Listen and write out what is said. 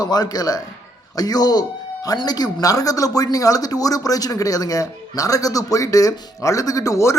வாழ்க்கையில். ஐயோ, அன்னைக்கு நரகத்தில் போயிட்டு நீங்கள் அழுதுட்டு ஒரு பிரயோஜனம் கிடையாதுங்க. நரகத்துக்கு போயிட்டு அழுதுகிட்டு ஒரு